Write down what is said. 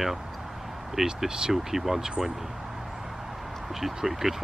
Now is the Silky 120, which is pretty good for